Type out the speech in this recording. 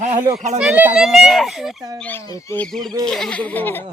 হ্যাঁ, হ্যালো, খাড়া হয়ে যাবে, দৌড়বে, আমি দৌড়বো।